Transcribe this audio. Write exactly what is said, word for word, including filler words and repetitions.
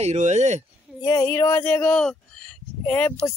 Hero है ये। ये हीरो है देखो। ए।